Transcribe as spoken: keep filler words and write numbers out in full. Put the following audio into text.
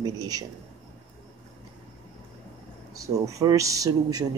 Elimination. So first solution.